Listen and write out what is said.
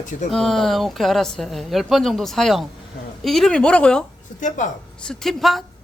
제대로 돈다고. 오케이, 알았어요. 예, 10번 정도 사용. 이 이름이 뭐라고요? 스테파. 스팀팟?